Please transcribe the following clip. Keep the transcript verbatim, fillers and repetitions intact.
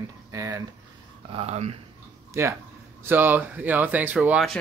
And um, yeah, so, you know, thanks for watching.